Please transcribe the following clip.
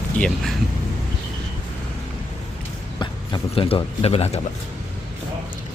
เยี่ยม ไปครับเพื่อนๆก็ได้เวลากลับแล้ว